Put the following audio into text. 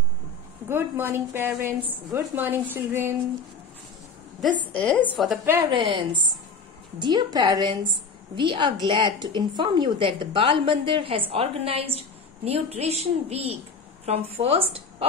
Good morning, parents. Good morning, children. This is for the parents. Dear parents, we are glad to inform you that the Balmandir has organized Nutrition Week from 1st of